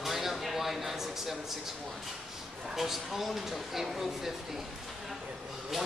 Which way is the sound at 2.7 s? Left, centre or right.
Centre.